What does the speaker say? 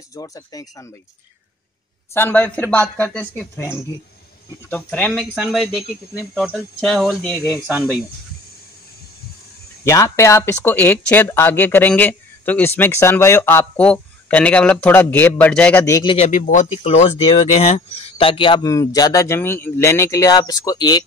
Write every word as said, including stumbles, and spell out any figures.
जोड़ सकते हैं किसान भाई। किसान भाई फिर बात करते हैं इसकी फ्रेम की। तो फ्रेम में किसान भाई देखिए कितने टोटल छह होल दिए गए किसान भाइयों। यहाँ पे आप इसको एक छेद आगे करेंगे तो इसमें किसान भाइयों आपको कहने का मतलब थोड़ा गैप बढ़ जाएगा। देख लीजिए अभी बहुत ही क्लोज दिए हुए गए हैं, ताकि आप ज़्यादा जमीन लेने के लिए आप इसको एक।